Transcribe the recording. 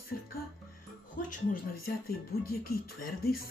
Сирка, хоч можна взяти й будь-який твердий.